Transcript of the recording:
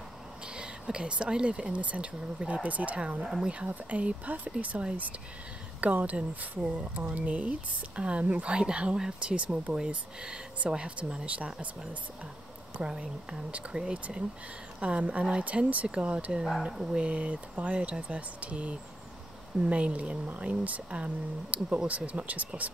Okay, so I live in the centre of a really busy town and we have a perfectly sized garden for our needs. Right now I have two small boys, so I have to manage that as well as growing and creating. And I tend to garden with biodiversity mainly in mind, but also as much as possible.